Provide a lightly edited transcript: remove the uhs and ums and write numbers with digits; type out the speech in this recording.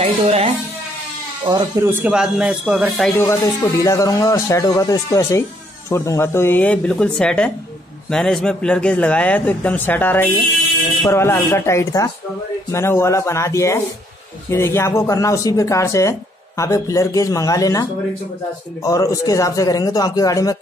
Tight हो रहा है और फिर उसके बाद मैं इसको अगर टाइट होगा तो इसको ढीला करूँगा और सेट होगा तो इसको ऐसे ही छोड़ दूंगा। तो ये बिल्कुल सेट है, मैंने इसमें पिलर गेज लगाया है तो एकदम सेट आ रहा है। ये ऊपर वाला हल्का टाइट था, मैंने वो वाला बना दिया है। ये देखिए, आपको करना उसी प्रकार से है, आप एक पिलर गेज मंगा लेना और उसके हिसाब से करेंगे तो आपकी गाड़ी में।